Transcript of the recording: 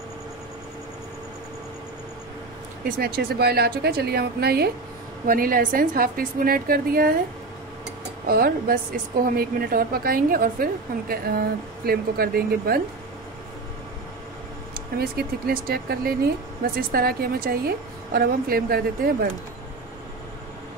इसमें अच्छे से बॉयल आ चुका है। चलिए हम अपना ये vanilla essence half teaspoon add कर दिया है और बस इसको हम 1 मिनट और पकाएंगे और फिर हम फ्लेम को कर देंगे बंद। हमें इसकी थिकनेस चेक कर लेनी है, बस इस तरह की हमें चाहिए। और अब हम फ्लेम कर देते हैं बंद।